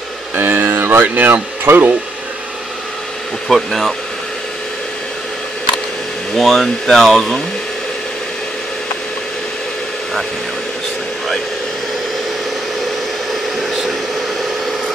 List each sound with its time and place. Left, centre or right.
0.4 s speech: right
3.4 s speech: centre
6.3 s speech: centre
13.3 s a sound: centre